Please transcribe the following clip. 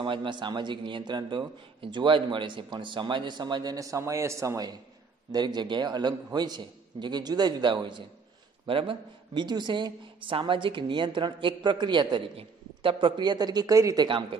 સમાજમાં સામાજિક નિયંત્રણ તો જોવા જ મળે છે, પણ સમાજે સમાજ અને સમયે સમયે દરેક જગ્યાએ અલગ હોય છે, જે કે જુદા જુદા હોય છે, બરાબર. બીજું છે સામાજિક નિયંત્રણ એક પ્રક્રિયા તરીકે. તો આ પ્રક્રિયા તરીકે કઈ રીતે કામ કરે?